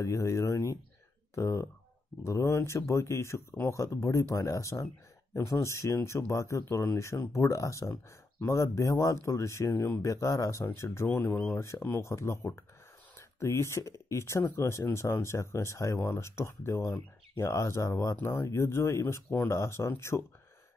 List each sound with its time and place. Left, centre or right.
0.0 s speech: left
11.3 s speech: centre
11.6 s speech: left